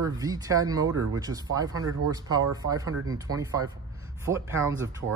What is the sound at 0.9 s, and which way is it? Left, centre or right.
Speech, right.